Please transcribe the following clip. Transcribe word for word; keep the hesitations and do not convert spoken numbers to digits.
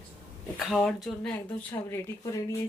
খাওয়ার জন্য একদম সব রেডি করে নিয়ে।